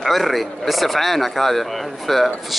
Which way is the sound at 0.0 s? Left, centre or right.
Centre.